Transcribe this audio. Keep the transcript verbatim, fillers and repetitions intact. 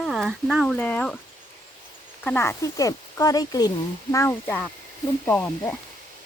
เน่าแล้ว ขณะที่เก็บก็ได้กลิ่นเน่าจากรุ่นก่อนด้วย